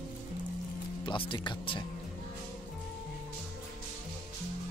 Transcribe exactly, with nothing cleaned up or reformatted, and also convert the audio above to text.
Plastic খাচ্ছে।